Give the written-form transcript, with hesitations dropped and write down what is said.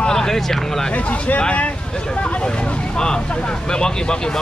我都可以讲哦，来，来，啊，没有，无要紧，无要紧。